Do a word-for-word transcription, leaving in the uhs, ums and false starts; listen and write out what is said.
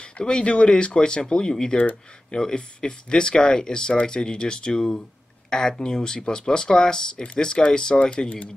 The way you do it is quite simple. You either, you know, if, if this guy is selected, you just do add new C plus plus class. If this guy is selected, you